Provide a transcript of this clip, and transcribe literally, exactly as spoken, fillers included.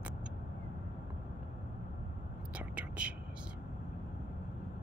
Taco cheese.